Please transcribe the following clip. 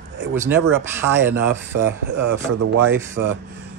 It was never up high enough for the wife.